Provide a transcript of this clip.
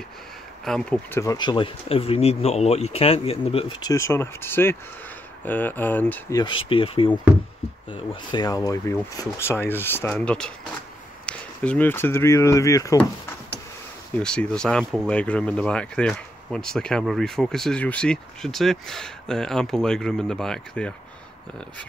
Ample to virtually every need, not a lot you can't get in the boot of a Tucson, I have to say. And your spare wheel with the alloy wheel, full size as standard. As we move to the rear of the vehicle, you'll see there's ample legroom in the back there. Once the camera refocuses, you'll see, I should say, ample legroom in the back there for